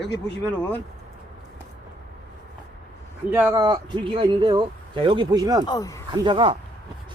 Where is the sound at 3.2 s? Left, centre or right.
Centre.